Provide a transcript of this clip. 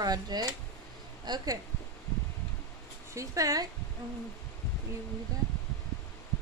Project. Okay. She's back. You can get that.